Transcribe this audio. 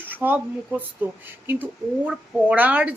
সব মুখস্থ, কিন্তু ওর পড়ার।